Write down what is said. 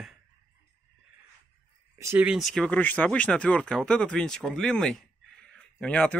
Все винтики выкручиваются обычной отверткой, а вот этот винтик, он длинный. И у меня